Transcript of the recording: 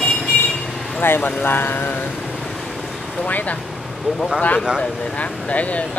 Ở đây mình là số mấy ta? 48 Đề Thám. Đề Thám để.